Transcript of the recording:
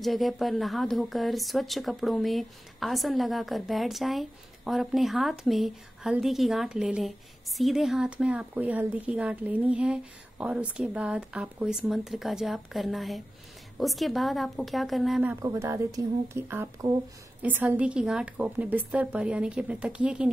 जगह पर नहा धोकर स्वच्छ कपड़ों में आसन लगाकर बैठ जाएं और अपने हाथ में हल्दी की गांठ ले लें। सीधे हाथ में आपको ये हल्दी की गांठ लेनी है और उसके बाद आपको इस मंत्र का जाप करना है। उसके बाद आपको क्या करना है मैं आपको बता देती हूँ कि आपको इस हल्दी की गांठ को अपने बिस्तर पर यानी कि अपने तकिए के